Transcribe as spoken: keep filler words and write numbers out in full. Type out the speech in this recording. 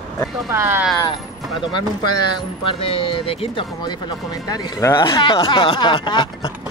Esto para pa tomarme un par, un par de, de quintos, como dicen los comentarios.